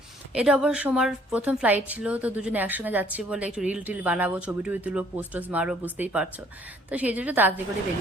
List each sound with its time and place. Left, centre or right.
0.3 s a woman's voice: centre